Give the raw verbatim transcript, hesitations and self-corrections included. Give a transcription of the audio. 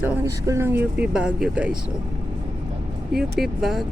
Ito ang school ng U P Baguio, guys. Oh. U P Baguio.